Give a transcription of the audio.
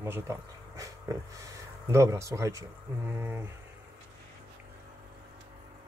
Może tak. Dobra, słuchajcie.